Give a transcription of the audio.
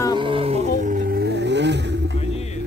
Они.